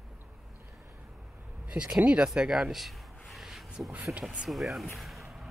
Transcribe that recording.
Vielleicht kennen die das ja gar nicht, so gefüttert zu werden.